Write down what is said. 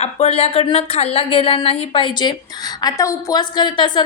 आपल्याकडनं खाल्ला गेला नाही पाहिजे. आता उपवास करत असाल.